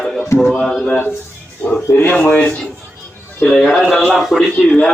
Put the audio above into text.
போவேன். அதில் ஒரு பெரிய முயற்சி. சில இடங்கள்லாம் பிடிச்சி.